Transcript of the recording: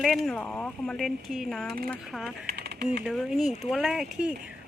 เล่นเหรอเขามาเล่นที่น้ำนะคะ นี่เลยนี่ตัวแรกที่